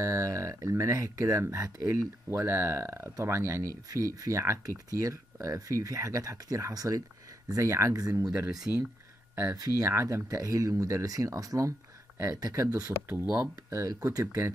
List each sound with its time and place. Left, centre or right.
0.0 s speech: right
2.2 s speech: right
7.9 s speech: right
8.6 s speech: right
9.3 s speech: right
9.6 s speech: right
13.2 s speech: right
13.7 s speech: right